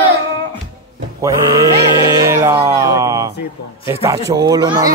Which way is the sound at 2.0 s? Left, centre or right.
Centre.